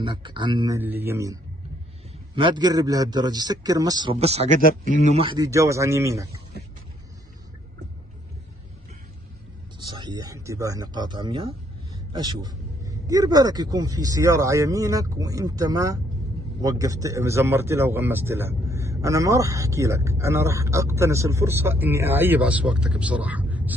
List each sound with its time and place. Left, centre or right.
0.0 s a man's voice: right
9.9 s a man's voice: centre